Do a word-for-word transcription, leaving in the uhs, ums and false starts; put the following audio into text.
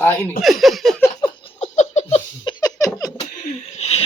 Kain eh.